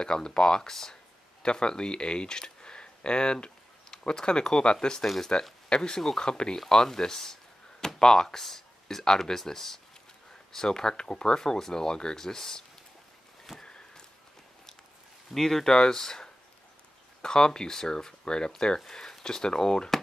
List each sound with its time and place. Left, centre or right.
0.0 s speech: centre
5.2 s speech: centre
13.5 s walk: centre
15.3 s speech: centre